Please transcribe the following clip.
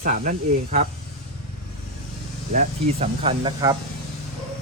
3 นั่นเองครับ และที่สำคัญนะครับ